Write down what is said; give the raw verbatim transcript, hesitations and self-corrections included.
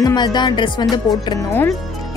அந்த மாதிரி தான் ட்ரெஸ் வந்து போட்டிருந்தோம்.